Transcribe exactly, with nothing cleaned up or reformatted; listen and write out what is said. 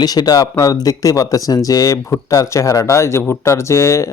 সেটা আপনারা দেখতেই পাচ্ছেন যে ভুট্টার চেহারাটা, এই যে ভুট্টার যে।